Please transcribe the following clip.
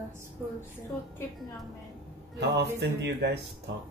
School trip. School trip namin. How often do you guys talk?